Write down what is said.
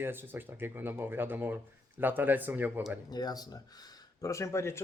Czy coś takiego, no bo wiadomo, lata lecą nieubłaganie. Jasne. Proszę mi powiedzieć, czy